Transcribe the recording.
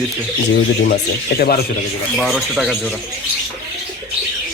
জি, ওই যে ডিম আছে। এটা 1200 টাকা জোড়া। 1200 টাকা জোড়া।